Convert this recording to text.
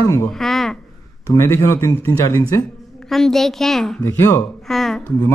तुमको? हाँ। तुम नहीं देखे हो 3-4 दिन से? हम देखे हैं। देखे हो? हाँ। तुम।